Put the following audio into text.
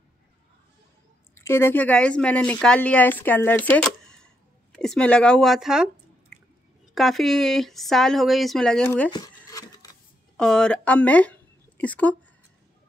ये देखिए गाइस, मैंने निकाल लिया इसके अंदर से, इसमें लगा हुआ था, काफ़ी साल हो गई इसमें लगे हुए। और अब मैं इसको